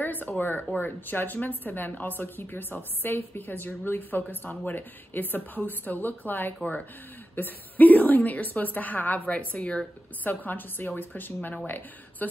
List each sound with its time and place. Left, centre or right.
0.0 s a sound: left
0.4 s a woman's voice: left
10.2 s a woman's voice: left